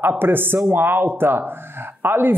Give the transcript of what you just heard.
a pressão alta,